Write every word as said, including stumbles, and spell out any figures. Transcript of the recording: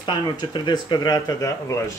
Stan od četrdeset kvadrata da vlaži.